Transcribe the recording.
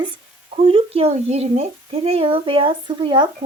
Kuyruk yağı yerine tereyağı veya sıvı yağ.